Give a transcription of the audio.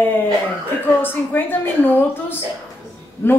Ficou 50 minutos no